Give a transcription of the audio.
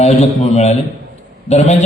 प्रायोजकत्व मिळाले. दरम्यानच्या.